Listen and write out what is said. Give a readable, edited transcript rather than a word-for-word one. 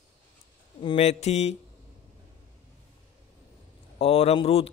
मेथी और अमरूद।